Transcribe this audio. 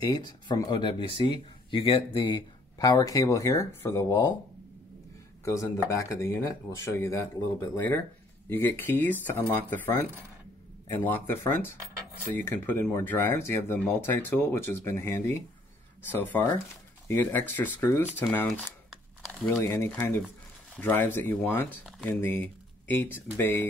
8 from OWC. You get the power cable here for the wall. Goes in the back of the unit. We'll show you that a little bit later. You get keys to unlock the front and lock the front, so you can put in more drives. You have the multi-tool, which has been handy so far. You get extra screws to mount really any kind of drives that you want in the 8-bay.